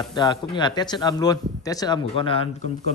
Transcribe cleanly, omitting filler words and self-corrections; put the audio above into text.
Cũng như là test chất âm luôn, test chất âm của con.